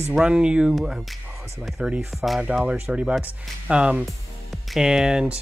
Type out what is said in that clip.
Run you, was it like $35, 30 bucks? And